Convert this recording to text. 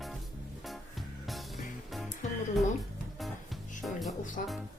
Hamurumu şöyle ufak.